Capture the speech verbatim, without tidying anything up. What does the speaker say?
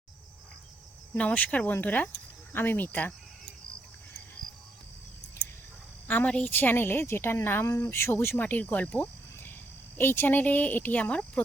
নমস্কার বন্ধুরা, আমি মিতা। আমার এই চ্যানেলে, যেটার নাম সবুজ মাটির গল্প, এই চ্যানেলে এটি আমার।